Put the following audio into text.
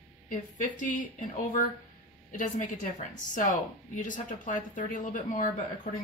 If 50 and over, it doesn't make a difference. So you just have to apply the 30 a little bit more, but according